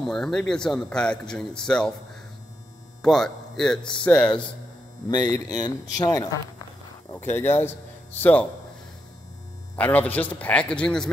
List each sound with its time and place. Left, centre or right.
0.0 s speech: centre
3.0 s speech: centre
5.6 s speech: centre
9.8 s speech: centre